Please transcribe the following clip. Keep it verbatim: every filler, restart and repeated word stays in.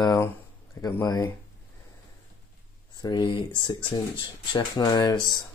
Now I got my three six inch chef knives.